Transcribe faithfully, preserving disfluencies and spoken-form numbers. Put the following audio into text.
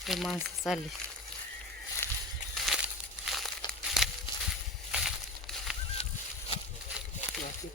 हे माणसं चालली.